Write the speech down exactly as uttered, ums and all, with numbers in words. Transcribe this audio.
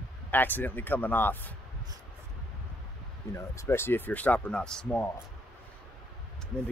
accidentally coming off, you know, especially if your stopper knot's small. And then to